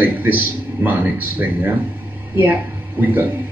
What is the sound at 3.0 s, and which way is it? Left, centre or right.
Speech, right.